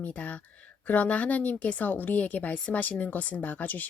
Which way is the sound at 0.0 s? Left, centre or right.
Centre.